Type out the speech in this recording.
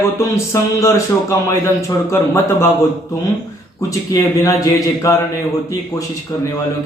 तुम संघर्षों का मैदान छोड़कर मत भागो तुम. कुछ किए बिना जय जयकार नहीं होती, कोशिश करने वालों.